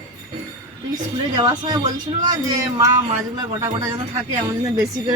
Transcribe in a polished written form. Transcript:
তুই স্কুলে যাওয়ার সময় বলছিল না যে মা মাছগুলো গোটা গোটা যেন থাকে, আমার জন্য বেশি করে।